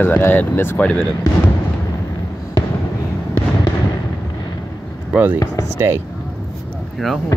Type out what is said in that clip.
I had to miss quite a bit of it. Rosie, stay. 然后。